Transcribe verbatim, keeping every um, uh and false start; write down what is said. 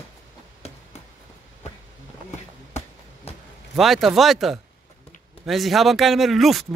Weiter, weiter. Wenn Sie haben keine mehr Luft.